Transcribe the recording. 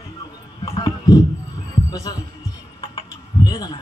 లేదన్నా.